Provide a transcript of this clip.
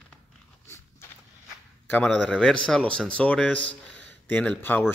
Cámara de reversa, los sensores, tiene el power.